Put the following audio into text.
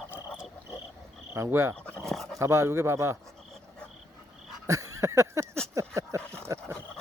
망고야, 봐봐, 여기 봐봐.